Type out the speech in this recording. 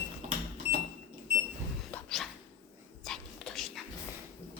Dobrze. Zanim ktoś nam